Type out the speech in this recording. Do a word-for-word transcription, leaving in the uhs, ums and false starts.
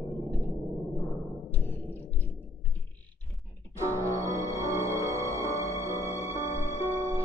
(no speech)